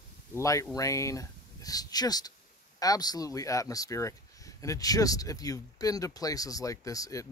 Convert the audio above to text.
Light rain. It's just absolutely atmospheric. And it just, if you've been to places like this, it